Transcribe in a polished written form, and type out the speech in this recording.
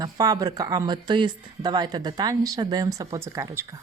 Фабрика, аметист. Давайте детальніше дивимося по цукерочках.